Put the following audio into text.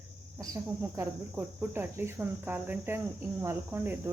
ಅರ್ಶಿನ ಕುಂಕುಮ ಕರೆದ್ಬಿಟ್ಟು ಕೊಟ್ಬಿಟ್ಟು ಅಟ್ಲೀಸ್ಟ್ ಒಂದು ಕಾಲು ಗಂಟೆ ಹಂಗೆ ಹಿಂಗೆ ಮಲ್ಕೊಂಡು ಎದ್ದು.